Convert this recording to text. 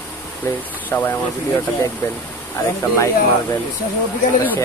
Please সবাই আমার ভিডিওটা দেখবেন আর একটা লাইক মারবেন।